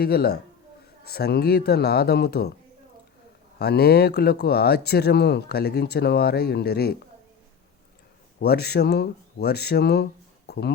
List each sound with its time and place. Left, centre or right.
0.0 s speech: left
3.6 s speech: left
8.4 s speech: left